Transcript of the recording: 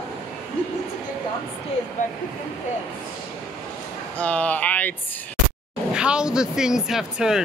We need to get downstairs by Pick n Pay. Alright. How the things have turned.